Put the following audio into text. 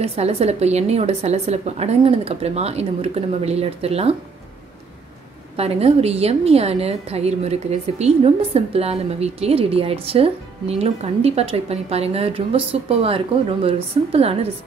சலசலப்பு, எண்ணெயோட சலசலப்பு அடங்கினதுக்கப்புறமா இந்த முறுக்கு நம்ம வெளியில் எடுத்துடலாம். பாருங்கள், ஒரு எம்மியான தயிர் முறுக்கு ரெசிபி ரொம்ப சிம்பிளாக நம்ம வீட்லேயே ரெடி ஆயிடுச்சு. நீங்களும் கண்டிப்பாக ட்ரை பண்ணி பாருங்கள். ரொம்ப சூப்பராக இருக்கும். ரொம்ப ஒரு சிம்பிளான ரெசிபி.